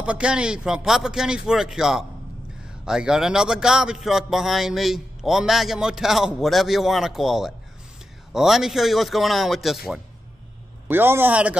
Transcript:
Papa Kenny from Papa Kenny's Workshop. I got another garbage truck behind me, or Maggot Motel, whatever you want to call it. Let me show you what's going on with this one. We all know how the